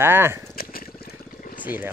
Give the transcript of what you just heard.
ซี่แล้ว